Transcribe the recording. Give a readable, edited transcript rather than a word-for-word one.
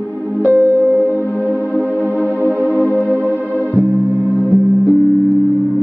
(no speech)